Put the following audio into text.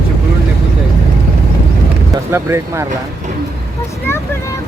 चिपळूण डेपोत जायचं. कसला ब्रेक मारला. कसला?